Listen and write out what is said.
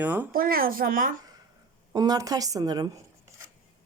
Bu ne o zaman? Onlar taş sanırım.